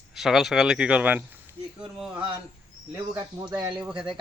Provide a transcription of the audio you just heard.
সকাল সকালে কি করবেন? কি করবো, হন লেবু কাট মোজায় লেবু খেতে।